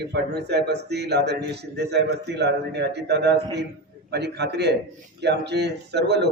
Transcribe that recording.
फडणवीस साहेब असतील, आदरणीय शिंदे साहेब असतील, आदरणीय अजितदादा असतील, माझी खात्री आहे की आमचे सर्व लोक.